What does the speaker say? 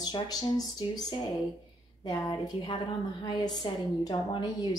Instructions do say that if you have it on the highest setting, you don't want to use